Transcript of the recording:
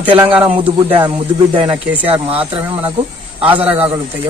తెలంగాణ ముద్దుబిడ్డ అయిన కేసీఆర్ మాత్రమే మనకు ఆసరా కాగలుగుతాయి.